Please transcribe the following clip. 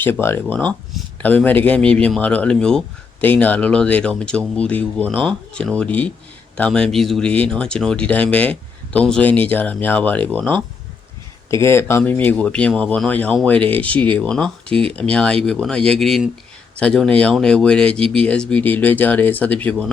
ဖြစ်ပါတယ်ပေါ့နော်ဒါပေမဲ့တကယ်မြေပြင်မှာတော့အဲ့လိုမျိုးသိမ်းတာလောလောဆယ်တော့မကြုံဘူးသေးဘူးပေါ့နော်ကျွန်တော်ဒီသာမန်ပြည်သူတွေနော်ကျွန်တော်ဒီတိုင်းပဲသုံးစွဲနေကြတာများပါတယ်ပေါ့နော်တကယ်ပါမစ်မြေကိုအပြင်မှာပေါ့နော်ရောင်းဝယ်တယ်ရှိတယ်ပေါ့နော်ဒီအများကြီးပဲပေါ့နော်ရက်ကလေးစာချုပ်နဲ့ရောင်းတယ်ဝယ်တယ် GPSP တွေလွှဲကြတယ်စသဖြင့်ပေါ့နော်။